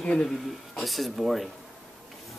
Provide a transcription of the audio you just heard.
This is boring.